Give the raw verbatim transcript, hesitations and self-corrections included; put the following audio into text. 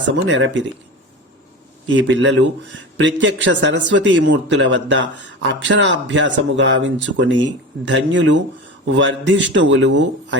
నెరపిరి. ఈ పిల్లలు ప్రత్యక్ష సరస్వతీమూర్తుల వద్ద అక్షరాభ్యాసము గావించుకుని ధన్యులు, వర్ధిష్ణువులు.